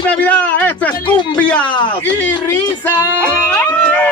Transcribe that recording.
Navidad! ¡Esto es cumbia y risa!